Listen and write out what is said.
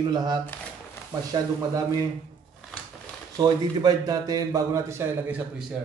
Lahat. Masyadong madami. So, i-divide natin bago natin siya ilagay sa freezer.